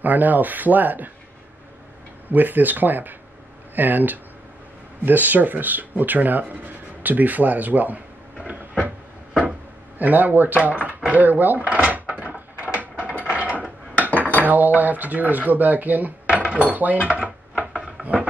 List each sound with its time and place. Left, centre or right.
0.0 s speech: right
2.3 s speech: right
8.5 s cupboard open or close: right
9.9 s speech: right
11.1 s drawer open or close: right
14.4 s speech: right
17.6 s a sound: right